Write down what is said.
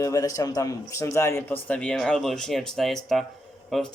Będę chciał tam przędzalnię postawiłem, albo już nie wiem, czy ta jest ta. Po prostu.